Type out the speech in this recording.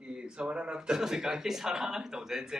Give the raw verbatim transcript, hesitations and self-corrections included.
器触らなくても。そうですね、楽器触らなくても全然。